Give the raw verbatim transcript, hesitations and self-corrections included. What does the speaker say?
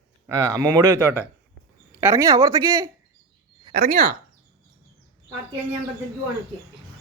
ആ, അമ്മൂമ്മോട് ചോദിച്ചോട്ടെ. ഇറങ്ങിയാ പുറത്തേക്ക്? ഇറങ്ങിയാ? കാർത്തികേയനി അമ്പലത്തിലേക്ക് പോണക്ക്.